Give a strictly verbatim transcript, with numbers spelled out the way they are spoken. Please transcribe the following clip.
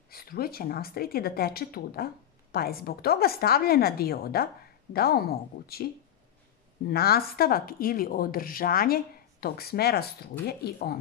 Struja će nastaviti da teče tuda, pa je zbog toga stavljena dioda da omogući nastavak ili održanje tog smera struje i onda.